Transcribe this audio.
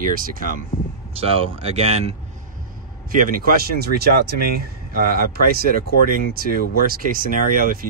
Years to come. So again, if you have any questions, reach out to me. I price it according to worst case scenario. If you